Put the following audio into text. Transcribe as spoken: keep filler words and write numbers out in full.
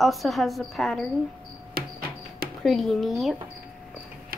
Also has a pattern. Pretty neat.